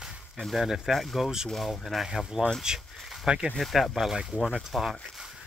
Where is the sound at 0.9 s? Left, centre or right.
Centre; by 3.5 s right.